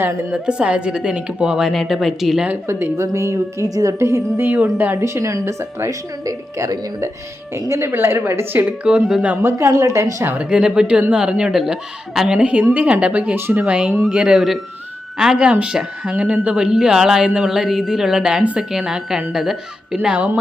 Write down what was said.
ഇന്നത്തെ സാഹചര്യത്തിൽ എനിക്ക് പോകാനായിട്ട് പറ്റിയില്ല. ഇപ്പോൾ ദൈവമേ, UKG തൊട്ട് ഹിന്ദിയും ഉണ്ട്, അഡിഷനുണ്ട്, സബ്ട്രാക്ഷനുണ്ട്, എനിക്കറിഞ്ഞൂടെ എങ്ങനെ പിള്ളേർ പഠിച്ചെടുക്കുമെന്ന്. നമുക്കാണല്ലോ ടെൻഷൻ, അവർക്ക് ഇതിനെപ്പറ്റി ഒന്നും അറിഞ്ഞൂടല്ലോ. അങ്ങനെ ഹിന്ദി കണ്ടപ്പോൾ കേശുവിന് ഭയങ്കര ഒരു ആകാംക്ഷ. അങ്ങനെ എന്തോ വലിയ ആളായെന്നുള്ള രീതിയിലുള്ള ഡാൻസൊക്കെയാണ് ആ കണ്ടത്. പിന്നെ അവൻ.